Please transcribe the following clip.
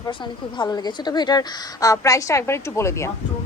Personally খুব ভালো লেগেছে। তবে এটার প্রাইসটা একবার একটু বলে দিন। মাত্র।